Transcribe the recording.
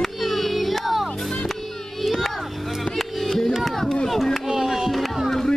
Por favor, cuidado con la.